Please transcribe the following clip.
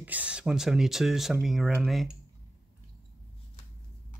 172, something around there.